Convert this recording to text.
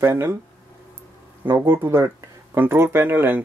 Panel. Now go to the control panel and